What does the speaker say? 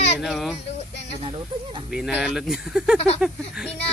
Yan oh. Binalutan niya na. Binalot niya.